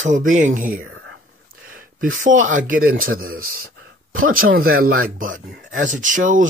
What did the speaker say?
For being here. Before I get into this, punch on that like button as it shows